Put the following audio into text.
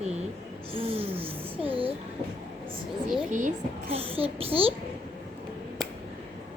สี สี สีพีช สีพีช.